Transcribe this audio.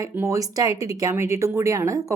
മോയിസ്റ്റായിട്ടിരിക്കാൻ വേണ്ടിയിട്ടും കൂടിയാണ്.